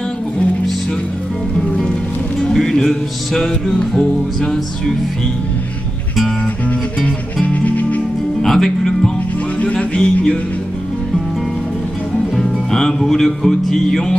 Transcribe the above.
Grosse, une seule rose a suffi. Avec le pampre de la vigne, un bout de cotillon.